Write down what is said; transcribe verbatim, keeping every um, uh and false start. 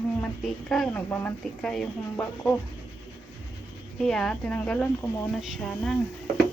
Mantika, nagmamantika yung humba ko. Kaya, tinanggalan ko muna siya ng